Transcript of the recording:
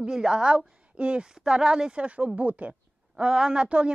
Лягав і старалися, щоб бути. Анатолій.